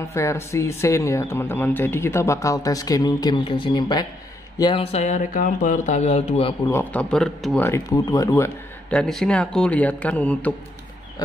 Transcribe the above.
Versi Sein ya teman-teman. Jadi kita bakal tes gaming game Genshin Impact yang saya rekam per tanggal 20 Oktober 2022. Dan di sini aku lihatkan untuk